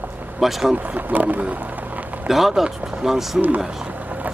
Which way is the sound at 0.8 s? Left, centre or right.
Right.